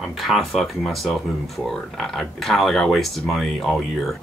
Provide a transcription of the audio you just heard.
I'm kind of fucking myself moving forward. I kind of like I wasted money all year.